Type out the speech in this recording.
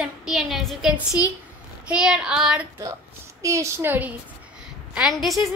Empty, and as you can see, here are the stationeries, and this is